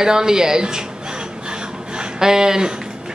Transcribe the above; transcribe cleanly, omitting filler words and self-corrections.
Right on the edge. And